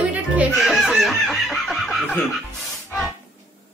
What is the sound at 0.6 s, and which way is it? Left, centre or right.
Chicken, centre.